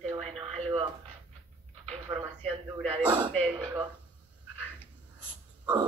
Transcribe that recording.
Bueno, algo, información dura de un médico.